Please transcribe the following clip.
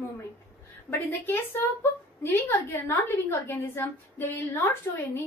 Movement. But in the case of non-living organism, they will not show any.